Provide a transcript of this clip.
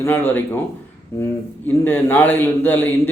நாள் வரைக்கும் இந்த நாளையிலிருந்து அல்ல.